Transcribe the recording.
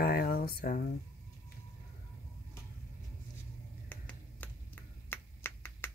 Also.